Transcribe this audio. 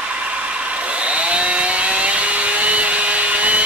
(no speech)